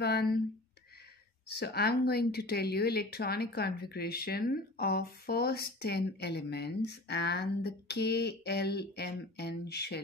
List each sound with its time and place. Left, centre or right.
0.0 s speech: left
1.6 s speech: left